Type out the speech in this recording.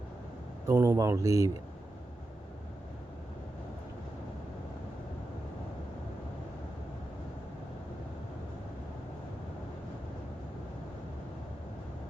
3လုံးပေါင်း4ဗျ။